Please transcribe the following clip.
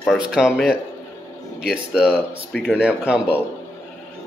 First comment gets the speaker and amp combo.